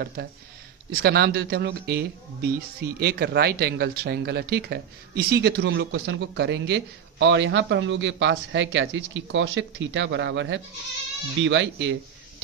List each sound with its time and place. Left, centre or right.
0.0 s speech: right